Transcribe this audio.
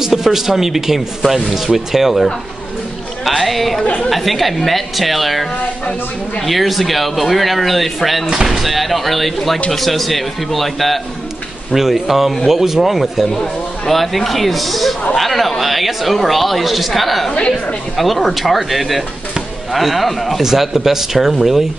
Was the first time you became friends with Taylor? I think I met Taylor years ago, but we were never really friends per se. I don't really like to associate with people like that. Really? What was wrong with him? Well, I think he's, I don't know, I guess overall he's just kind of a little retarded. I don't know. Is that the best term, really?